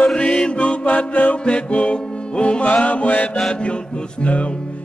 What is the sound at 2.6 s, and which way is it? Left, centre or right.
Music, left.